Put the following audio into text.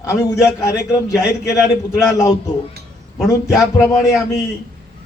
आम्ही उद्या कार्यक्रम जाहीर केला आणि पुतळा लावतो, म्हणून त्याप्रमाणे आम्ही.